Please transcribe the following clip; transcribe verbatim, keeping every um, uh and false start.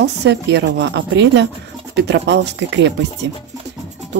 Первого апреля в Петропавловской крепости.